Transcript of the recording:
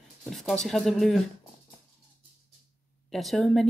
Voor de vakantie gaat dubbel uur. Dat zullen we maar.